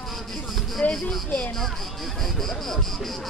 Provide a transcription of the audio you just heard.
Preso in pieno.